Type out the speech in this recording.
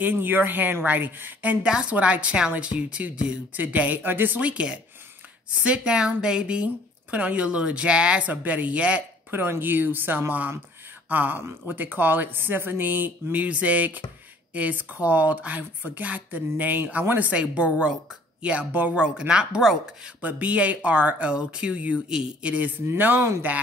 in your handwriting. And that's what I challenge you to do today or this weekend. Sit down, baby. Put on your little jazz, or better yet, put on you some, what they call it, symphony music. Is called, I forgot the name. I want to say Baroque. Yeah, Baroque, not broke, but Baroque. It is known that.